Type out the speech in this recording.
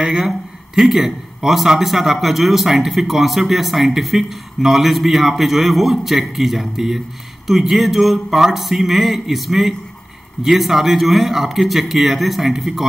जाएगा, ठीक है। और साथ ही साथ आपका जो है वो साइंटिफिक कॉन्सेप्ट या साइंटिफिक नॉलेज भी यहाँ पे जो है वो चेक की जाती है। तो ये जो पार्ट सी में इसमें ये सारे जो है आपके चेक किए जाते हैं, साइंटिफिक।